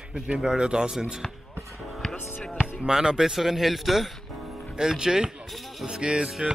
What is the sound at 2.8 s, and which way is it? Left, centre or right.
Speech, centre.